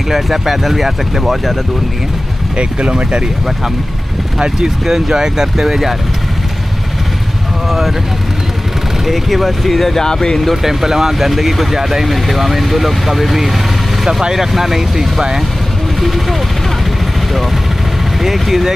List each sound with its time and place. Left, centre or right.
0.1 s speech: centre
2.5 s speech: right
4.4 s speech: centre
9.0 s speech: centre
9.9 s speech: left
10.5 s speech: centre
18.2 s speech: centre